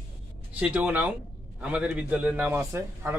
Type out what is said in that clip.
সেটাও নাউন। আমাদের বিদ্যালয়ের নাম আছে।